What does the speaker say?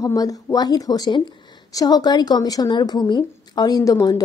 মোহাম্মদ ওয়াহিদ হোসেন, সহকারী কমিশনার ভূমি অরিন্দ মণ্ডল।